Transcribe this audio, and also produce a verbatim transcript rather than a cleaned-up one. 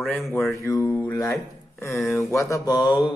Where you live? Uh, what about?